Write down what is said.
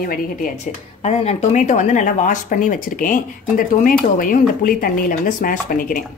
வடிகட்டியாச்சு. அதை நான் டொமேட்டோ வந்து நல்லா வாஷ் பண்ணி வச்சுருக்கேன். இந்த டொமேட்டோவையும் இந்த புளி தண்ணியில் வந்து ஸ்மாஷ் பண்ணிக்கிறேன்.